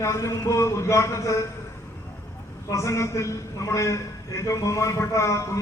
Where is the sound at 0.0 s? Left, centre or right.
Left.